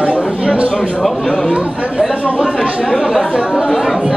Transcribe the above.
Ey, lass mal runter, ich sterbe gleich.